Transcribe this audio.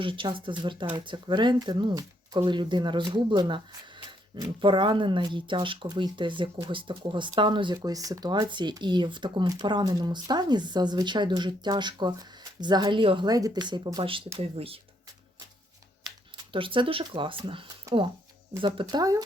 Дуже часто звертаються кверенти, ну, коли людина розгублена, поранена, їй тяжко вийти з якогось такого стану, з якоїсь ситуації, і в такому пораненому стані зазвичай дуже тяжко взагалі огледітися і побачити той вихід. Тож це дуже класно. О, запитаю.